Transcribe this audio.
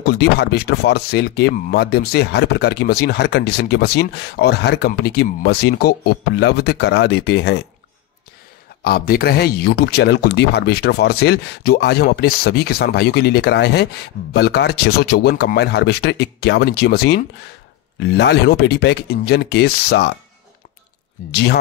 Kuldeep harvester for sale के माध्यम से हर प्रकार की मशीन, हर कंडीशन की मशीन और हर कंपनी की मशीन को उपलब्ध करा देते हैं। आप देख रहे हैं YouTube channel Kuldeep harvester for sale, जो आज हम अपने सभी किसान भाइयों के लिए लेकर आए हैं। बलकार 654 कंबाइन हार्वेस्टर 51 इंची मशीन, लाल हिनो पेटी पैक इंजन के साथ। जी हां।